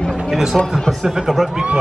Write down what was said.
It is home to the Pacifica Rugby Club.